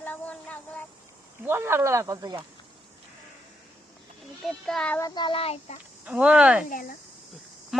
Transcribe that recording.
बोल लागला. बोल लागला बापा तुझ्या. तिथं आवाज आला आहे. होय.